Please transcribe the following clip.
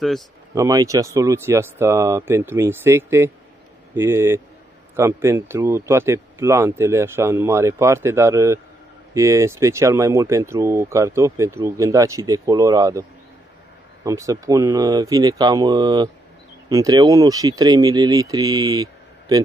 Am aici soluția asta pentru insecte, e cam pentru toate plantele așa în mare parte, dar e în special mai mult pentru cartofi, pentru gândacii de Colorado. Am să pun, vine cam între 1 și 3 ml.